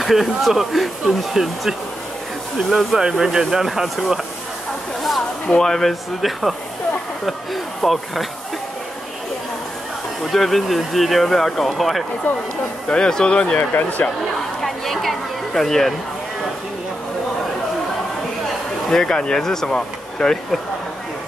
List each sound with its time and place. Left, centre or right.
0.0 s speech: centre
3.0 s speech: centre
5.5 s speech: centre
10.3 s speech: centre
12.8 s speech: centre
14.6 s a sound: centre
18.9 s speech: centre